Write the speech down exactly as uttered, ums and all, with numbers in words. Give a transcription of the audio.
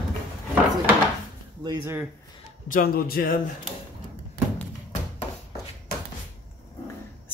It's like a laser jungle gym.